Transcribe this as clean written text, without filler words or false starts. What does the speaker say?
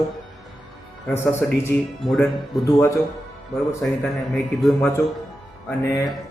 રસશાસ્ત્ર DG, modern બધું વાંચો, બરાબર? સંહિતાને મેં કીધું એમ વાંચો અને.